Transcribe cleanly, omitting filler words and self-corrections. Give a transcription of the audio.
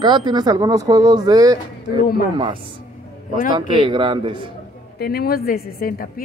Acá tienes algunos juegos de plumas bastante grandes. Tenemos de 60 piezas.